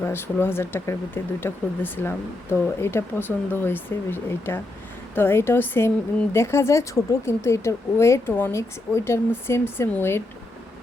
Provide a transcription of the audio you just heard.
বা 16,000 টাকার ভিতরে দুইটা খুঁজতেছিলাম। তো এটা পছন্দ হয়েছে এইটা। তো এটাও সেম দেখা যায় ছোট, কিন্তু এটার ওয়েট অনেক, ওইটার same same wait.